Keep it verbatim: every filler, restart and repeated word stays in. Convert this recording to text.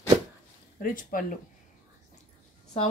Rich pallu.